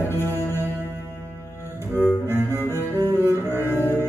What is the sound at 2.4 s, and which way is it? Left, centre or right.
Music, left.